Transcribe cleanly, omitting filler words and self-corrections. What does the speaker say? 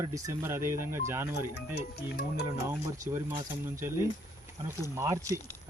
December, అదేవిధంగా జనవరి, అంటే ఈ 3 నెలలు నవంబర్ చివరి మాసం నుంచి వెళ్ళి మనకు మార్చి.